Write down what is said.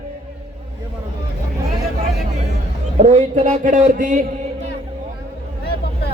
रोहित, चला आखाड्यावरती.